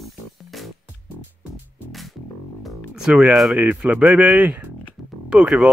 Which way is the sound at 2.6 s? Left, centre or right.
Centre.